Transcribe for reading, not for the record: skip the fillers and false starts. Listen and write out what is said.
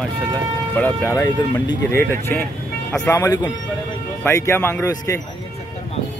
माशाल्लाह बड़ा प्यारा। इधर मंडी के रेट अच्छे हैं। अस्सलाम वालेकुम भाई, क्या मांग रहे हो इसके?